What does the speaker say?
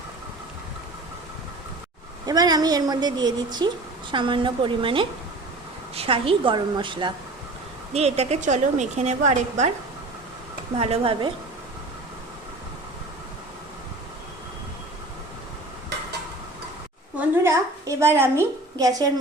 এবার আমি এর মধ্যে দিয়ে দিচ্ছি সামান্য পরিমাণে শাহি গরম মশলা। দিয়ে এটাকে চলো মেখে নেব আরেকবার ভালোভাবে। বন্ধুরা, এবার আমি গ্যাসের